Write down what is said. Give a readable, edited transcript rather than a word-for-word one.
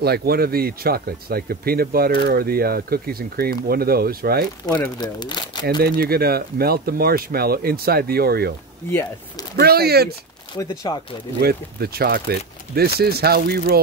Like one of the chocolates, like the peanut butter or the cookies and cream, one of those, right? One of those. And then you're going to melt the marshmallow inside the Oreo. Yes. Brilliant! With the chocolate. With the chocolate. This is how we roll.